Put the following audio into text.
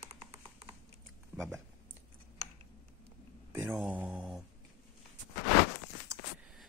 Vabbè. Però.